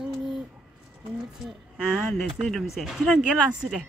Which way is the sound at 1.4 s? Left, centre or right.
Centre.